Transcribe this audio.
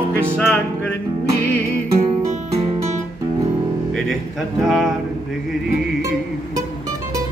Que sangre en mí en esta tarde gris.